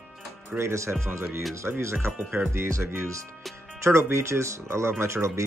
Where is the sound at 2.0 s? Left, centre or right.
Right.